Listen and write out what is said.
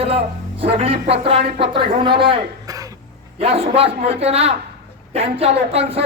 सगळी पत्र आणि पत्र घेऊन आलो आहे. या सुभाष मोहिते ना त्यांच्या लोकांचं.